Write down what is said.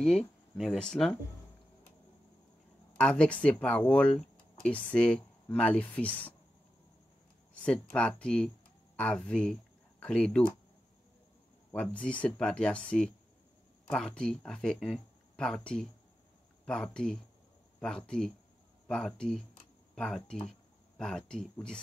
Ye, men rès lan. Avec ses paroles et ses maléfices. Cette partie avait Clédo. W ap di cette partie a se parti a fè 1, parti, parti, parti, parti, parti, parti. Ou di.